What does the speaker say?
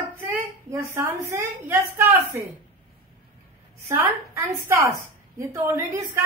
से या सन से या स्टार से? Sun and stars, ये तो ऑलरेडी स्काई।